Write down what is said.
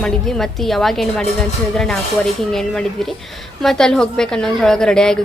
ಮಾಡಿದ್ವಿ. ಮತ್ತು ಯಾವಾಗ ಎಂಡ್ ಮಾಡಿದ್ವಿ ಅಂತ ಹೇಳಿದ್ರೆ 4:30ಗೆ ಹಿಂಗೆ ಎಂಡ್ ಮಾಡಿದ್ವಿ ರೀ. ಮತ್ತು ಅಲ್ಲಿ ಹೋಗ್ಬೇಕು ಅನ್ನೋದ್ರೊಳಗೆ ರೆಡಿ ಆಗಿ.